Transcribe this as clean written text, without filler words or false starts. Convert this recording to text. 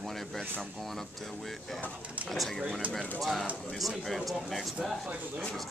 One at bat that I'm going up there with, and I take it one at bat at a time from this at bat to the next one, and just.